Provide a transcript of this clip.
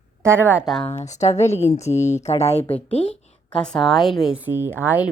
తర్వాత స్టవ్ వెలిగించి కడాయి పెట్టి కాస్త ఆయిల్ వేసి ఆయిల్.